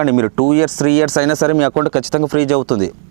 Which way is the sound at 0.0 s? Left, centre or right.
Centre.